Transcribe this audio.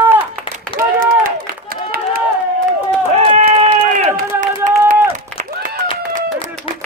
가자! 가자! 가자!